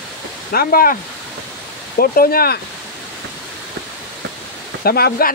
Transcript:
Nambah fotonya sama Afgan.